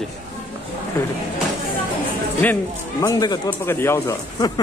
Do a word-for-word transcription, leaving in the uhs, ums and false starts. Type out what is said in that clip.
ꯏꯅꯦ ꯃꯪꯗꯒ ꯇꯣꯠꯄꯒꯗꯤ ꯌꯥꯎꯗ꯭ꯔꯣ?